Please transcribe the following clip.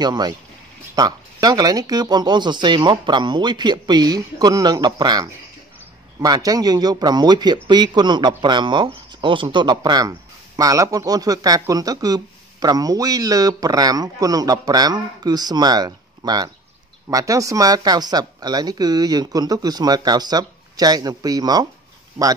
ខ្ញុំហើយតោះអញ្ចឹងកន្លែងនេះគឺបងប្អូនសរសេរមក6ភាគ2គុណនឹង15បាទអញ្ចឹងយើងយក6ភាគ2គុណនឹង15មកអូសំទោស15បាទឥឡូវបងប្អូនធ្វើការគុណទៅគឺ6លើ5គុណនឹង15គឺស្មើបាទអញ្ចឹងស្មើ90ឥឡូវនេះគឺយើងគុណទៅគឺស្មើ90ចែកនឹង2មកបាទ។